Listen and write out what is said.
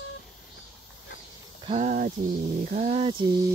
가지 가지.